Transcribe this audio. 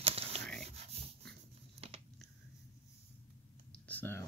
Alright. So